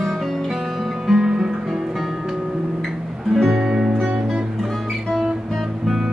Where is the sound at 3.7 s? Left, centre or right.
Centre.